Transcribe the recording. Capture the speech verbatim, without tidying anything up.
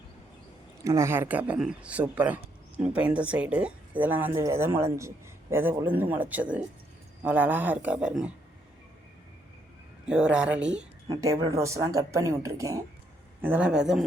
அழகாக இருக்கா பாருங்க, சூப்பராக. இப்போ இந்த சைடு இதெல்லாம் வந்து விதை முளைஞ்சு விதை உளுந்து முளைச்சது. அவ்வளோ அழகாக இருக்கா பாருங்க. இது ஒரு அரளி. டேபிள் ரோஸ்லாம் கட் பண்ணி விட்ருக்கேன். இதெல்லாம் விதை.